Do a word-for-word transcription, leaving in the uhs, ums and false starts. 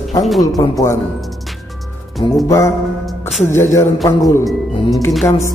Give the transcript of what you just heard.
Panggul perempuan. Mengubah kesejajaran panggul memungkinkan.